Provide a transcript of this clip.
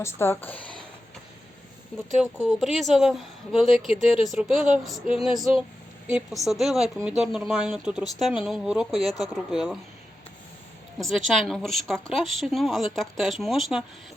Ось так. Бутилку обрізала, великі дири зробила внизу і посадила, і помідор нормально тут росте. Минулого року я так робила. Звичайно, в горшках краще, ну, але так теж можна.